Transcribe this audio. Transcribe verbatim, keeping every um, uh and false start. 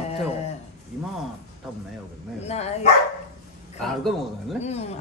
あったよ。今は多分ないやろうけどね。ない。あるかもわからないね。うん。